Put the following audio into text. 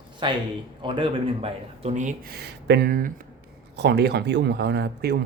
ใส่ออเดอร์ไปหนึ่งใบนะครับตัวนี้เป็น ของดีของพี่อุ้มเขานะครับพี่อุ้ม